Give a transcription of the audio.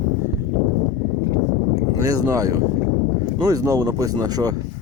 Не знаю. Ну і знову написано, що.